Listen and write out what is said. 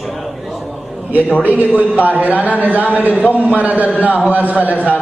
ये थोड़ी कि कोई काहिराना निज़ाम है कि तुम मरदना हो अस्फल।